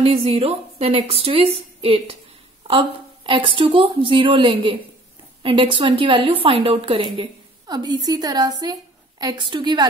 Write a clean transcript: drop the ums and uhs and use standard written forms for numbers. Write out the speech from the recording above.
Is 0, then x2 is 8। अब x2 को 0 लेंगे एंड x1 की value find out करेंगे। अब इसी तरह से x2 की।